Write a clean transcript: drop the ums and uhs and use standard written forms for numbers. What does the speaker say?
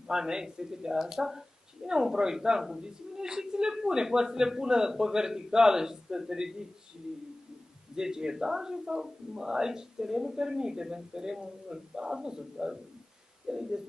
Anexe, câte asta, și vine un proiectant cu viziune și ți le pune. Poate să le pună pe verticală și să te ridici 10 etaje sau aici terenul permite, pentru că terenul, ați văzut, el e destul.